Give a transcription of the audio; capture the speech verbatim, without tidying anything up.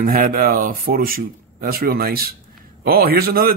And had a photo shoot. That's real nice. Oh, here's another.